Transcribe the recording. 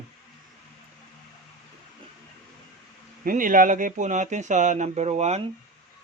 Ngayon, ilalagay po natin sa number 1.